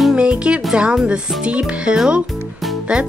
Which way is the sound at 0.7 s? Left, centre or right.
Right.